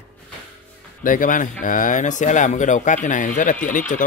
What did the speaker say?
Đây các bác này, đấy, nó sẽ là một cái đầu cắt như này, rất là tiện ích cho các.